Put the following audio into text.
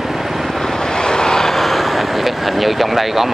Hình như trong đây có.